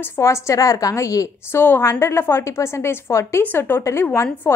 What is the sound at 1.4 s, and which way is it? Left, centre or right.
A woman's voice, left.